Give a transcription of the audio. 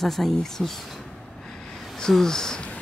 Ahí sus.